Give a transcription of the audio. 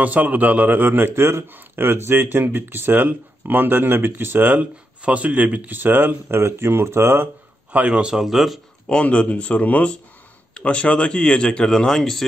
Hayvansal gıdalara örnektir. Evet, zeytin bitkisel, mandalina bitkisel, fasulye bitkisel, evet yumurta hayvansaldır. 14. sorumuz. Aşağıdaki yiyeceklerden hangisi